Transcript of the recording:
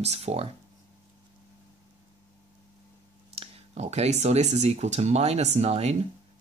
4. Okay, so this is equal to minus 9.